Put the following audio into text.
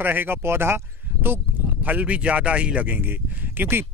रहेगा पौधा तो फल भी ज़्यादा ही लगेंगे, क्योंकि।